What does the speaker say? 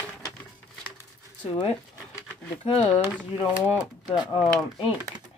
to it because you don't want the ink.